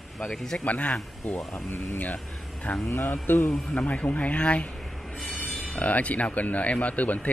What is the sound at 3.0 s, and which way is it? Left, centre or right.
Speech, left.